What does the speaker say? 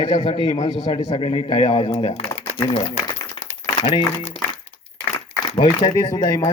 याच्यासाठी हिमांशूसाठी सगळ्यांनी टाळ्या वाजवून द्या 3 वेळा. आणि भविष्यातही सुद्धा हिमांशू.